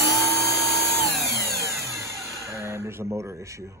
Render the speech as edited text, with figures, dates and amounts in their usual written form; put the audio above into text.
And there's a motor issue.